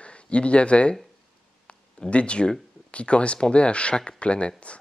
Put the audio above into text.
Il y avait des dieux qui correspondaient à chaque planète.